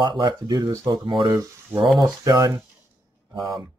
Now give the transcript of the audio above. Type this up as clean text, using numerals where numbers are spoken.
Lot left to do to this locomotive. We're almost done.